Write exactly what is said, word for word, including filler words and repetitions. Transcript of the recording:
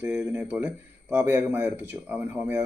പോലെ പാപയാഗമായി അർപ്പിച്ചു. അവൻ ഹോമയാഗം.